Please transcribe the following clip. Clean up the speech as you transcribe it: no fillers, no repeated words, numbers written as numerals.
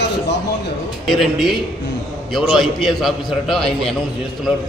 లేరండి, ఎవరో IPS officer అట, ఆయన్ని అనౌన్స్ చేస్తున్నారు.